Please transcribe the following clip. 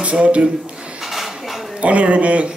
Honorable.